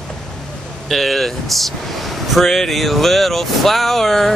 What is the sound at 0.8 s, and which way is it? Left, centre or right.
Speech, centre.